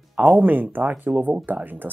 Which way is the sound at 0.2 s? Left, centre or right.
Right.